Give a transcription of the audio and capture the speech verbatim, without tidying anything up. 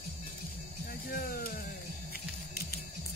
Nice.